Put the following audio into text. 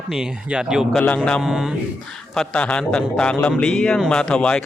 นี่ญาติโยมกำลังนำภัตตาหารต่างๆลำเลียงมาถวาย